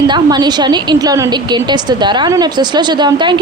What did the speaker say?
మనీషాని ఇంట్లో నుండి గెంటేస్తుందా? రాను ఎపిసోడ్స్లో చూద్దాం. Thank.